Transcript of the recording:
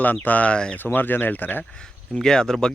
ಅಂತ ಸುಮಾರು ಜನ ಹೇಳ್ತಾರೆ. ನಿಮಗೆ ಅದ್ರ ಬಗ್ಗೆ.